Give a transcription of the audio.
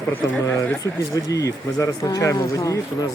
Відсутність водіїв. Ми зараз навчаємо водіїв. У нас